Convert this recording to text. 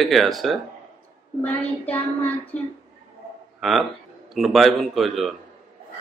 কে আছে? বাড়িতে আম্মা আছে। আর তোমরা ভাই বোন কয়জন?